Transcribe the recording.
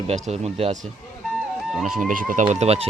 ব্যস্ততার মধ্যে আছে, ওনার সঙ্গে বেশি কথা বলতে পারছি।